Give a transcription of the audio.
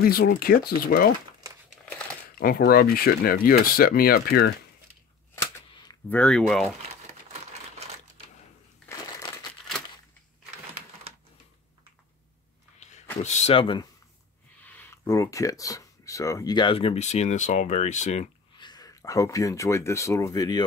These little kits as well. Uncle Rob, you shouldn't have. You have set me up here very well. With 7 little kits. So you guys are going to be seeing this all very soon. I hope you enjoyed this little video.